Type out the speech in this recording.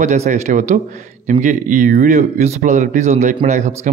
ಜಾಸ್ತಿ ಅಷ್ಟೇ. ಇವತ್ತು ನಿಮಗೆ ಈ ವಿಡಿಯೋ ಯೂಸ್ಫುಲ್ ಆದರೆ ಪ್ಲೀಸ್ ಒಂದು ಲೈಕ್ ಮಾಡಿ, ಸಬ್ಸ್ಕ್ರೈಬ್.